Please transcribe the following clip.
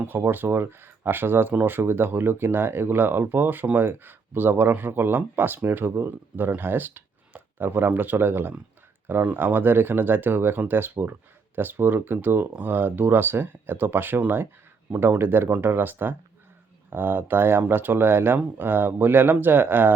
খবর সবর, আসা যাওয়ার কোনো অসুবিধা হইলো কি না, এগুলা অল্প সময় বোঝাপড়া করলাম, 5 মিনিট হইব ধরেন হায়েস্ট। তারপরে আমরা চলে গেলাম, কারণ আমাদের এখানে যাইতে হবে এখন তেজপুর। তেজপুর কিন্তু দূর আছে, এত পাশেও নাই, মোটামুটি 1.5 ঘন্টার রাস্তা। তাই আমরা চলে এলাম, বলে এলাম যে।